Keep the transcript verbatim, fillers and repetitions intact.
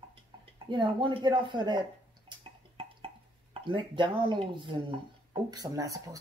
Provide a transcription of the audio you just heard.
You know, I want to get off of that McDonald's and, oops, I'm not supposed